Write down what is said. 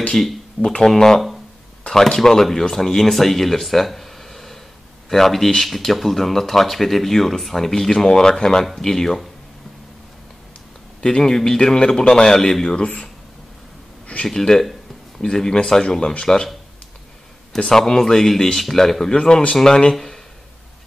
Butonla takibi alabiliyoruz. Hani yeni sayı gelirse veya bir değişiklik yapıldığında takip edebiliyoruz. Hani bildirim olarak hemen geliyor. Dediğim gibi bildirimleri buradan ayarlayabiliyoruz. Şu şekilde bize bir mesaj yollamışlar. Hesabımızla ilgili değişiklikler yapabiliyoruz. Onun dışında hani